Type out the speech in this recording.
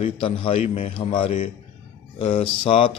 तन्हाई में हमारे साथ।